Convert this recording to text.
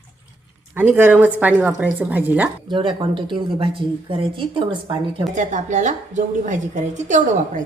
आणि गरमच पाणी वापरायचं भाजीला. जेवढ्या क्वांटिटीमध्ये भाजी करायची तेवढंच पाणी ठेवायचं. त्याच्यात आपल्याला जेवढी भाजी करायची तेवढं वापरायचं.